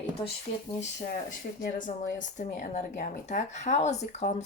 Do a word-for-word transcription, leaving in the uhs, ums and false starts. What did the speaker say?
I to świetnie się, świetnie rezonuje z tymi energiami, tak? Chaos i konflikt.